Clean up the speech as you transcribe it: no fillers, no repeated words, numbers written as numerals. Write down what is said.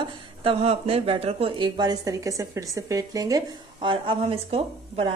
तब हम अपने बैटर को एक बार इस तरीके से फिर से फेंट लेंगे और अब हम इसको बना।